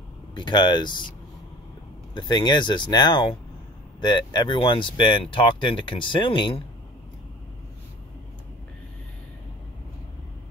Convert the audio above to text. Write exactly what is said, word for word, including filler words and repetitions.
Because the thing is, is now that everyone's been talked into consuming,